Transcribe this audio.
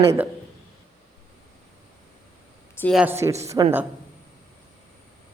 ഇത് chia seeds കണ്ടോ?